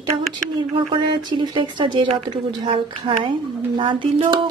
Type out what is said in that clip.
এটা হচ্ছে নির্ভর করে চিলি ফ্লেক্সটা যে যতটুকু ঝাল খায়, না দিলেও।